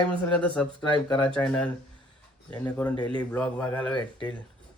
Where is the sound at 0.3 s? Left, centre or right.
Centre.